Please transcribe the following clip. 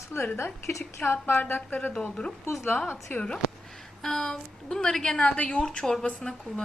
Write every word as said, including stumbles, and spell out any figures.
Suları da küçük kağıt bardaklara doldurup buzluğa atıyorum. Bunları genelde yoğurt çorbasına kullanıyorum.